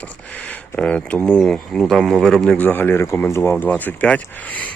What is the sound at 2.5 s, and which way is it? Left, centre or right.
Speech, left.